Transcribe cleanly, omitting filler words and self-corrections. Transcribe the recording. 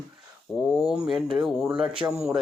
ஓம் என்று 1,00,000 முறை.